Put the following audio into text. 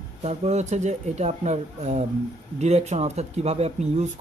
তারপরে হচ্ছে যে এটা আপনার ডিরেকশন, অর্থাৎ কিভাবে আপনি ইউজ।